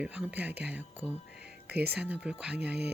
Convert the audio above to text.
황폐하게 하였고 그의 산업을 광야에.